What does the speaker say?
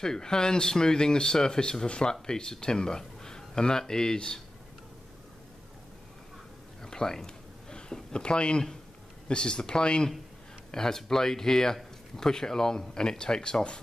Two, hand smoothing the surface of a flat piece of timber, and that is a plane. The plane, this is the plane, it has a blade here, you push it along and it takes off.